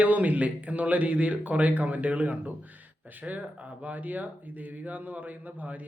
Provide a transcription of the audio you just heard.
ഇല്ലേ എന്നുള്ള രീതിയിൽ കുറേ കമൻറ്റുകൾ കണ്ടു. പക്ഷേ ആ ഭാര്യ, ഈ ദേവിക എന്ന് പറയുന്ന ഭാര്യ.